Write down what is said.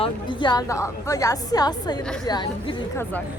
Bir geldi. Böyle siyah sayılır yani. Gri kazak.